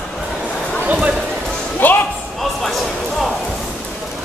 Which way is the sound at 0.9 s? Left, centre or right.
Right.